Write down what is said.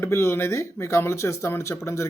Bill అనేది మీకు అమలు చేస్తామని చెప్పడం జరిగింది.